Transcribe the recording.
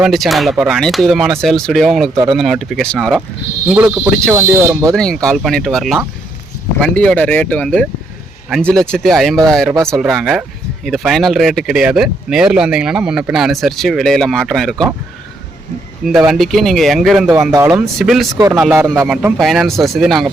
வண்டி சேனலில் போடுற அனைத்து விதமான சேல்ஸ் வீடியோ உங்களுக்கு தொடர்ந்து நோட்டிஃபிகேஷன் வரும். உங்களுக்கு பிடிச்ச வண்டி வரும்போது நீங்கள் கால் பண்ணிட்டு வரலாம். வண்டியோட ரேட்டு வந்து 5,50,000 ரூபாய் சொல்கிறாங்க. இது ஃபைனல் ரேட்டு கிடையாது. நேரில் வந்தீங்கன்னா முன்ன பின்ன அனுசரித்து விலையில் மாற்றம் இருக்கும். இந்த வண்டிக்கு நீங்கள் எங்கேருந்து வந்தாலும் சிபில் ஸ்கோர் நல்லா இருந்தால் மட்டும் ஃபைனான்ஸ் வசதி நாங்கள்.